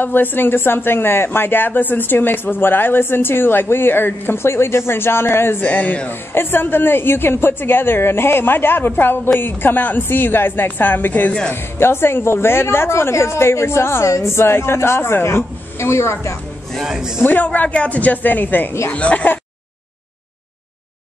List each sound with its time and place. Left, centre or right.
0.0 s speech: left
5.7 s a woman's voice: left
11.5 s a woman's voice: left
16.8 s speech: centre
17.2 s a woman's voice: left
18.9 s a woman's voice: left